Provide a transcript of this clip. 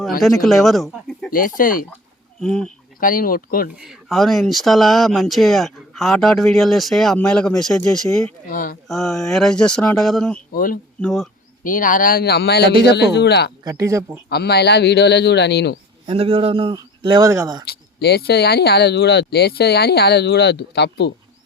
అంటే నీకు లేవదు. లేస్తుంది. కానీ నేను కొట్టుకోను. అవును, ఇన్స్టాలో మంచి హాట్ హాట్ వీడియోలు చేస్తే అమ్మాయిలకు మెసేజ్ చేసి ఎరేజ్ చేస్తున్నావు అంట కదా నువ్వు. ఓలు? నువ్వు. నేను అరా అమ్మాయిల వీడియోలో గట్టిగా చెప్పు. చూడా. గట్టి చెప్పు. అమ్మాయిల వీడియోలో చూడా నేను. ఎందుకు చూడవు నువ్వు? లేవదు కదా. లేస్తుంది కానీ అలా చూడొద్దు, లేస్తుంది కానీ అలా చూడొద్దు, తప్పు.